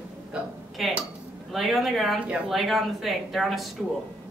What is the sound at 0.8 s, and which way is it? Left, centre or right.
A woman's voice, centre.